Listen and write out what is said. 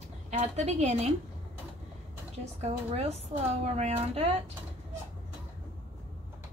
At the beginning, just go real slow around it.